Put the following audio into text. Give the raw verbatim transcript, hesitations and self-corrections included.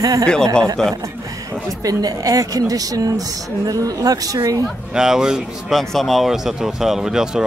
Feel about that? Just been air conditioned in the luxury. Yeah, we spent some hours at the hotel. We just arrived.